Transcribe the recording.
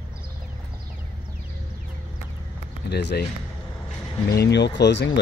It is a manual closing